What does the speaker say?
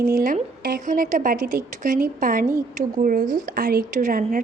নিলাম। এখন একটা বাটিতে একটুখানি পানি, একটু গুঁড়ো দুধ আর একটু রান্নার